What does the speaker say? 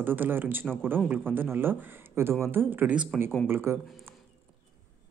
அது இதெல்லாம் இருந்துச்சுன்னா கூட உங்களுக்கு வந்து நல்லா இது வந்து ரெடியூஸ் பண்ணிக்கும் உங்களுக்கு.